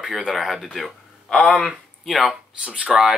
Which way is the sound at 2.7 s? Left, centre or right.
Right.